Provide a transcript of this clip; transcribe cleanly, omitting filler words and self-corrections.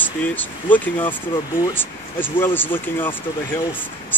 States, looking after our boats, as well as looking after the health,